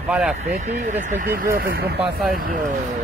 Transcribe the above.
Valea Fetei, respectiv printr-un pasaj.